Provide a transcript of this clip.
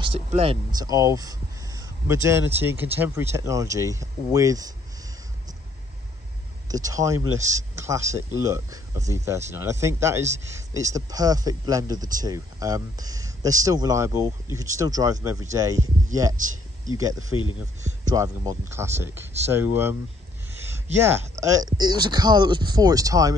Blend of modernity and contemporary technology with the timeless classic look of the E39. I think it's the perfect blend of the two. They're still reliable, you can still drive them every day, yet you get the feeling of driving a modern classic. So yeah, it was a car that was before its time.